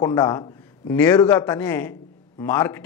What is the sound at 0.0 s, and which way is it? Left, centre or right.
A man's voice, centre.